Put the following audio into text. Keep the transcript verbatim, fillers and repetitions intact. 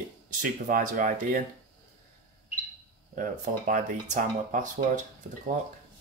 Supervisor I D in, uh, followed by the Timeware password for the clock.